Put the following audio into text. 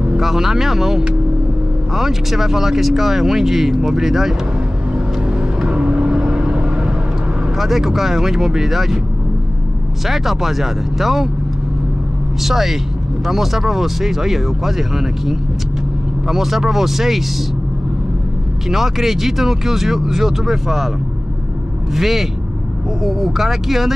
Carro na minha mão. Aonde que você vai falar que esse carro é ruim de mobilidade? Cadê que o carro é ruim de mobilidade? Certo, rapaziada? Então, isso aí. Pra mostrar pra vocês, olha, eu quase errando aqui, hein? Pra mostrar pra vocês que não acreditam no que os youtubers falam. Vê o cara que anda.